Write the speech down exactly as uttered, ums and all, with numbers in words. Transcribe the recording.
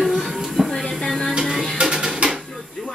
こりゃたまんない。